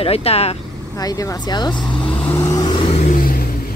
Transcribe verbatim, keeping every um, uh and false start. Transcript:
Pero ahorita hay demasiados.